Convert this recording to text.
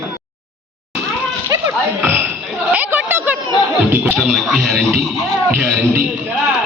కొట్టి కొట్ట guarantee guarantee.